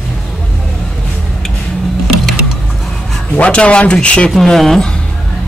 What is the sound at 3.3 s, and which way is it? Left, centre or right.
Speech, left.